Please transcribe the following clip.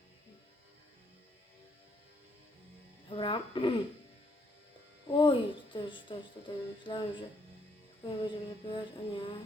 Dobra. Oj, też tutaj myślałem, że spokojnie będzie przepływać, a nie.